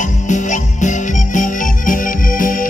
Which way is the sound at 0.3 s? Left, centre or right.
Left.